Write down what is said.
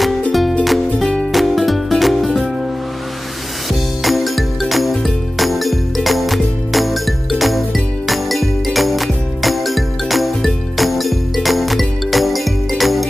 (no speech)